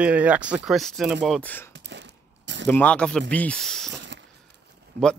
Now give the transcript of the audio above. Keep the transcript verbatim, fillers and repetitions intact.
You asked a question about the mark of the beast. But